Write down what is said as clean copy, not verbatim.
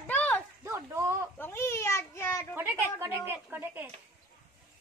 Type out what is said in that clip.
Dos, dodo. Wong iya aja. Kodeket, kodeket, kodeket.